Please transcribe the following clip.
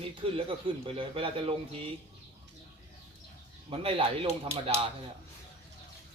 นี่ขึ้นแล้วก็ขึ้นไปเลย เวลาจะลงที มันไม่ไหลลงธรรมดาใช่ไหม